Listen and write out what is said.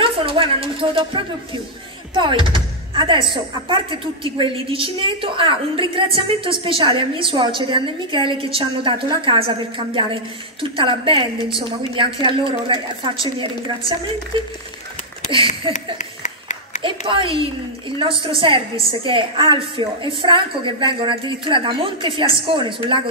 Microfono, guarda, non te lo do proprio più. Poi, adesso, a parte tutti quelli di Cineto, ha un ringraziamento speciale a miei suoceri Anna e Michele che ci hanno dato la casa per cambiare tutta la band, insomma, quindi anche a loro faccio i miei ringraziamenti. E poi il nostro service che è Alfio e Franco, che vengono addirittura da Montefiascone sul lago.